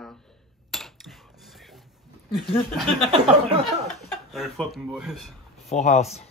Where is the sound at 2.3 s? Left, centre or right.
Centre.